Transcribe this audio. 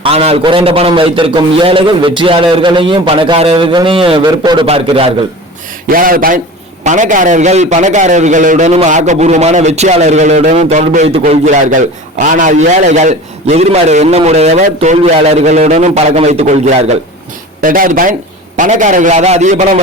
ஆனால் குறைந்த பணம் வைத்திருக்கும் ஏழைகள் வெற்றியாளர்களையும் பணக்காரர்களையும் வெறுப்போடு பார்க்கிறார்கள். ஏழாவது பாயிண்ட், பணக்காரர்கள் பணக்காரர்களுடனும் ஆக்கப்பூர்வமான வெற்றியாளர்களுடனும் தொடர்பு வைத்துக் கொள்கிறார்கள். ஆனால் ஏழைகள் எதிர்மறை எண்ணமுடையவர் தோல்வியாளர்களுடனும் பழக்கம் வைத்துக் கொள்கிறார்கள். எட்டாவது பாயிண்ட், பணக்காரர்களாக அதிக பணம்.